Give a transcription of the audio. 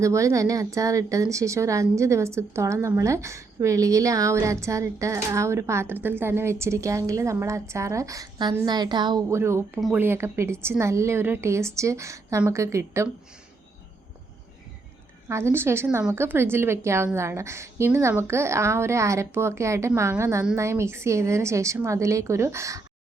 അതുപോലെ തന്നെ അച്ചാറിട്ടതിന് ശേഷം ഒരു 5 ദിവസത്തോളം നമ്മൾ വെളിയിൽ ആ ഒരു അച്ചാറിട്ട ആ ഒരു പാത്രത്തിൽ തന്നെ വെച്ചിരിക്കുകയാണെങ്കിൽ നമ്മുടെ അച്ചാർ നന്നായിട്ട് ആ ഒരു ഉപ്പും പുളിയൊക്കെ പിടിച്ച് നല്ലൊരു ടേസ്റ്റ് നമുക്ക് കിട്ടും. അതിനുശേഷം നമുക്ക് ഫ്രിഡ്ജിൽ വെക്കാവുന്നതാണ്. ഇനി നമുക്ക് ആ ഒരു അരപ്പുമൊക്കെ ആയിട്ട് മാങ്ങ നന്നായി മിക്സ് ചെയ്തതിന് ശേഷം അതിലേക്കൊരു